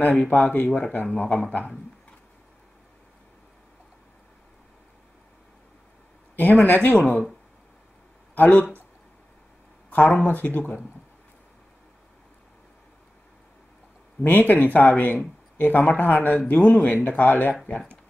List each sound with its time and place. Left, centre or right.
0.1 s speech: left
6.6 s speech: left
8.4 s speech: left
9.8 s a sound: left
10.2 s speech: left
14.2 s speech: left